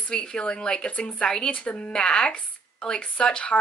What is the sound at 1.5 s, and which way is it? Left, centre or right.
Speech, left.